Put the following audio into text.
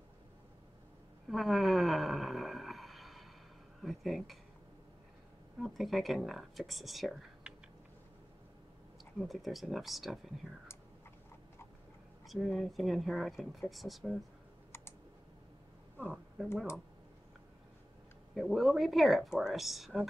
I don't think I can fix this here. I don't think there's enough stuff in here. Is there anything in here I can fix this with? Oh, it will. It will repair it for us. Okay.